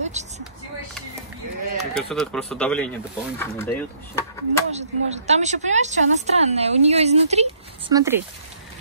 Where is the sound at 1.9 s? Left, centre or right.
Centre.